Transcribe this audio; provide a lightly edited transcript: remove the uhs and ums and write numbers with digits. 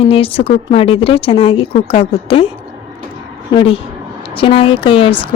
Minutes cook ಮಾಡಿದರೆ ಚೆನ್ನಾಗಿ cook ಆಗುತ್ತೆ. ನೋಡಿ, ಚೆನ್ನಾಗಿ ಕೈ ಆಡಿಸ್ಕೊ.